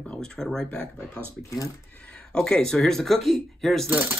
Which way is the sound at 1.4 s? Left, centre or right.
Left.